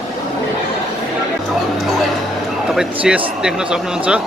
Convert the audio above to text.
तपाईँ चेस देख्न सक्नुहुन्छ।